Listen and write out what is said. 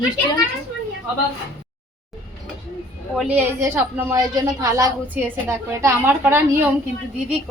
বলি এই যে স্বপ্নময়ের জন্য থালা গুছিয়েছে, দেখো এটা আমার করা নিয়ম, কিন্তু দিদি।